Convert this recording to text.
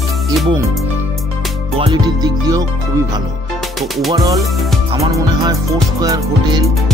এবং কোয়ালিটির দিক দিয়েও খুবই ভালো। তো ওভারঅল আমার মনে হয় four square hotel.